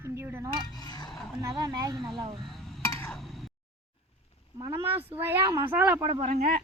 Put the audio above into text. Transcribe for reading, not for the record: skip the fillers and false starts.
கிண்டி விடணும். அப்படின்னா தான் மேகி நல்லா வரும். மணமாக சுவையாக மசாலா போட போகிறேங்க.